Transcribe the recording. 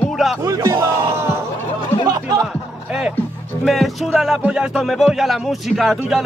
Última. Última. Me suda la polla esto, me voy a la música. Tú ya